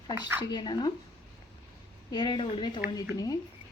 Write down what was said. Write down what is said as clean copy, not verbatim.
ಫಸ್ಟಿಗೆ ನಾನು ಎರಡು ಒಡವೆ ತೊಗೊಂಡಿದ್ದೀನಿ.